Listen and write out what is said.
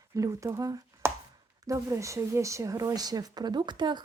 лютого. Добре, що є ще гроші в продуктах.